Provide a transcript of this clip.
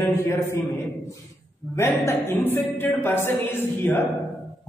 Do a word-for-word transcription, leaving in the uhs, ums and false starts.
And here female. When the infected person is here,